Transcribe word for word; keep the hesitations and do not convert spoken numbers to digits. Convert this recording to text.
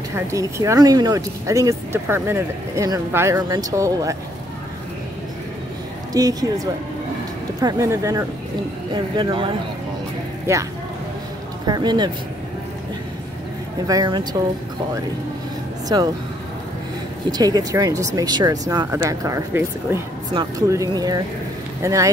Have D E Q. I don't even know what D E Q, I think it's Department of Environmental what? D E Q is what? Department of Ener- Environmental. Yeah. Department of Environmental Quality. So you take it through and just make sure it's not a bad car, basically. It's not polluting the air. And then I